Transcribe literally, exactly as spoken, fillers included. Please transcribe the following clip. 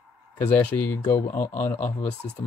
'Cause they actually go on, on off of a system.